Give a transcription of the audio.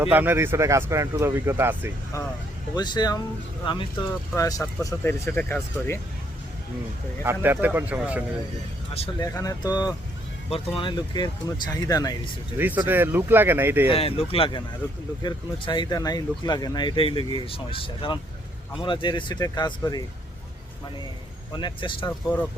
তো আপনার রিসোর্টে কাজ করেন, একটু তো অভিজ্ঞতা আছে। হ্যাঁ, অবশ্যই। আমি তো প্রায় 7 বছর এই রিসোর্টে কাজ করি। তো এখানে হাঁটতে হাঁটতে কোন সমস্যা নেই। আসলে এখানে তো বর্তমানে লোকের কোনো চাহিদা নাই রিসোর্টে। রিসোর্টে লুক লাগে না, এটাই আর কি। হ্যাঁ, লোক লাগে না, লোকের কোনো চাহিদা নাই, লোক লাগে না, এটাই লেগে সমস্যা। কারণ আমরা যে রিসোর্টে কাজ করি, মানে অনেক চেষ্টার পরও।